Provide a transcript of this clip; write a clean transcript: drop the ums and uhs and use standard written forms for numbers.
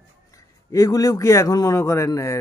এগুলিও কি এখন মনে করেন?